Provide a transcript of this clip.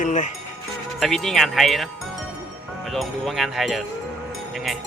เลย สวิตช์นี่งานไทยนะ มาลองดูว่างานไทยจะ ยังไง